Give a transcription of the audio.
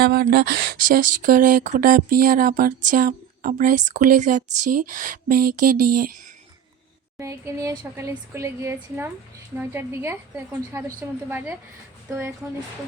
বান্না শেষ করে এখন আমি আর আমার জাম আমরা স্কুলে যাচ্ছি মেয়েকে নিয়ে। মেয়েকে নিয়ে সকালে স্কুলে গিয়েছিলাম 9টার দিকে, তো এখন 10:30টার মতো বাজে। তো এখন স্কুল।